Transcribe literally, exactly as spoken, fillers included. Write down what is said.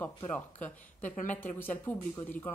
Pop rock, per permettere così al pubblico di riconoscere.